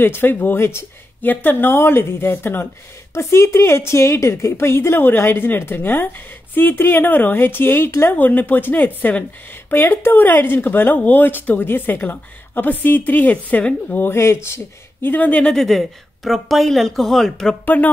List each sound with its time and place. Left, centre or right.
0.0 s a woman's voice: left
1.2 s a woman's voice: left
4.9 s a woman's voice: left
13.9 s a woman's voice: left
15.1 s speech: left
15.5 s a woman's voice: centre